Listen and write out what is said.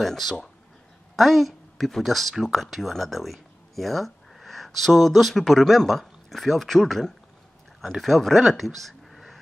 And so. People just look at you another way. Yeah. So those people, remember, if you have children and if you have relatives,